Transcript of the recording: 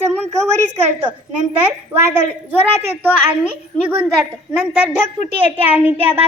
मुंडकं वरीच करतो. नंतर वादळ जोरात येतो आणि निघून जातो. नंतर ढगफुटी येते आणि त्या.